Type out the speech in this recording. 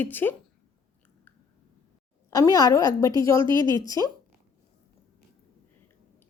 দিচ্ছি। আমি আরও এক বাটি জল দিয়ে দিচ্ছি।